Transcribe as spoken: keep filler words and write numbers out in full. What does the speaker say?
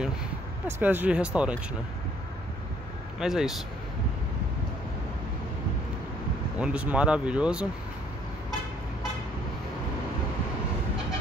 Uma espécie de restaurante, né? Mas é isso. Ônibus maravilhoso.